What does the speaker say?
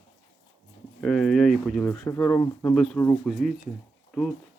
Я її поділив шифером на бистру руку звідси, тут.